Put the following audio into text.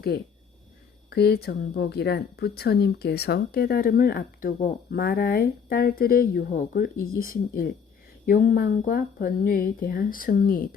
그의 정복이란 부처님께서 깨달음을 앞두고 마라의 딸들의 유혹을 이기신 일, 욕망과 번뇌에 대한 승리이다.